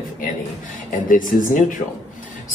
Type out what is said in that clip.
Any, and this is neutral.